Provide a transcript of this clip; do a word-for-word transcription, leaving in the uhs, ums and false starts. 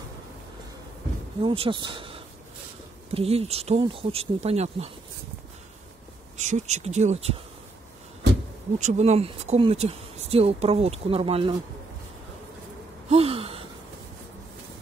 И он сейчас приедет, что он хочет, непонятно. Счетчик делать. Лучше бы нам в комнате сделал проводку нормальную.